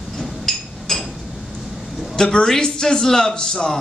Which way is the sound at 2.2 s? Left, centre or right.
Centre.